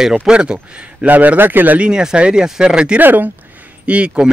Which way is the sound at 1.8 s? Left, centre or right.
Centre.